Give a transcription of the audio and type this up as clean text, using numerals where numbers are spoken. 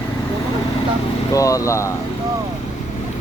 কলা।